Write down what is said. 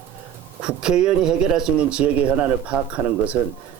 국회의원이 해결할 수 있는 지역의 현안을 파악하는 것은